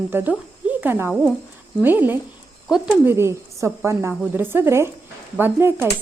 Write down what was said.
ಈಗ ನಾವು ಮೇಲೆ ಕೊತ್ತಂಬರಿ ಸೊಪ್ಪನ್ನು ಉದುರಿಸಿದ್ರೆ ಬದನೆಕಾಯಿ.